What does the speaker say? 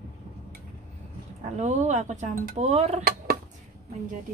Lalu aku campur menjadi